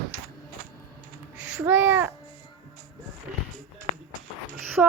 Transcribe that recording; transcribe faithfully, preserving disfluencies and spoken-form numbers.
Şuraya şu.